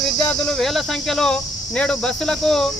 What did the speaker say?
విద్యార్థులు వేల సంఖ్యలో నేడు బస్సులకు.